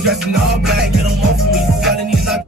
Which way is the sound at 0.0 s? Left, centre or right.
Centre.